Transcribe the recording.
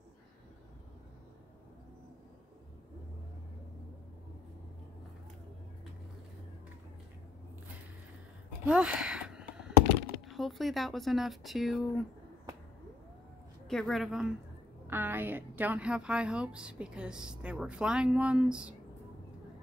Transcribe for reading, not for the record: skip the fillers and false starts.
Well, hopefully that was enough to get rid of them. I don't have high hopes because they were flying ones.